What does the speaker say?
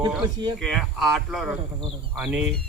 કે આટલો આની.